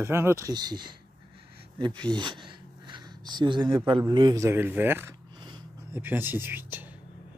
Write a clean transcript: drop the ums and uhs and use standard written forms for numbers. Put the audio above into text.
Avez un autre ici. Et puis, si vous n'aimez pas le bleu, vous avez le vert. Et puis ainsi de suite.